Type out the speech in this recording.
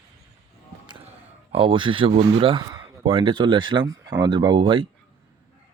অবশেষে বন্ধুরা পয়েন্টে চলে আসলাম। আমাদের বাবু ভাই।